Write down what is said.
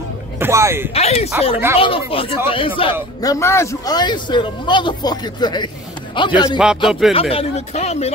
Quiet. I ain't said a motherfucking thing. Exactly. Now, mind you, I ain't said a motherfucking thing. Just popped up in there. I'm not even commenting.